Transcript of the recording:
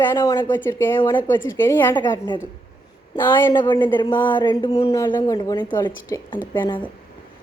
பேனா உனக்கு வச்சுருக்கேன், உனக்கு வச்சுருக்கேன்னு என்கிட்ட காட்டினது. நான் என்ன பண்ணேன் தெரியுமா? 2-3 நாள் தான் கொண்டு போனேன், தொலைச்சிட்டேன் அந்த பேனாவை.